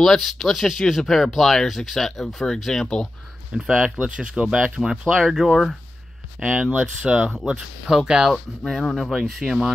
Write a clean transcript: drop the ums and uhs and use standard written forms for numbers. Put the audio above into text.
Let's just use a pair of pliers for example. In fact, let's just go back to my plier drawer and let's poke out. I don't know if I can see them on.